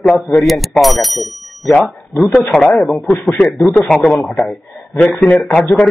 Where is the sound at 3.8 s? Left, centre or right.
Centre.